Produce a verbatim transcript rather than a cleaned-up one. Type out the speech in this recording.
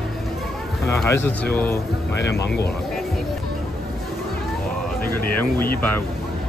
看来还是只有买点芒果了。哇，那个莲雾一百五。